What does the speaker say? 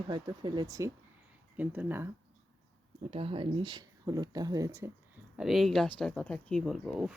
হয়তো ফেলেছি, কিন্তু না, ওটা হয়নি, হলুদটা হয়েছে। আর এই গাছটার কথা কি বলবো, উফ।